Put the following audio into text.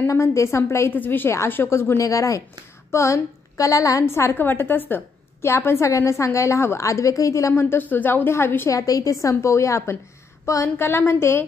म्हणते संपला इथेच विषय, अशोकच गुन्हेगार आहे. पण कलाला सारखं वाटत असतं की आपण सगळ्यांना सांगायला हवं. आद्वेकही तिला म्हणत असतो जाऊ दे हा विषय आता इथे संपवूया आपण. पण कला म्हणते.